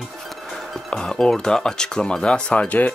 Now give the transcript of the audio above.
Orada açıklamada sadece.